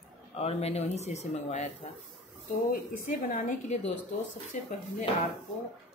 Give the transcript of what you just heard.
और मैंने वहीं से इसे मंगवाया था। तो इसे बनाने के लिए दोस्तों सबसे पहले आपको